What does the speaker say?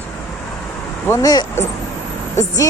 Вони.